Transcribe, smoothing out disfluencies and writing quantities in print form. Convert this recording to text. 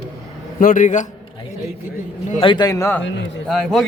ನೋಡ್ರಿ ಈಗ ಆಯ್ತಾ ಇನ್ನು? ಹೋಗಿ.